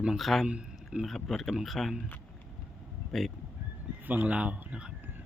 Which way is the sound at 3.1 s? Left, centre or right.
Centre.